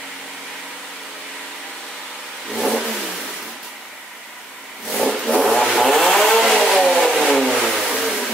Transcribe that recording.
(no speech)